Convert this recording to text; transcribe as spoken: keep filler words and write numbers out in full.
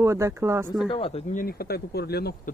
Природа классная. Высоковато, мне не хватает упора для ног.